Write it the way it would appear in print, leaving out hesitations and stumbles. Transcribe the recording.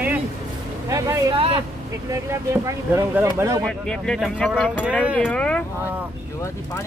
ગરમ ગરમ બનાવ. બે પ્લેટ અમને પણ ખવડાવી દે હો. જોવાથી પાણી.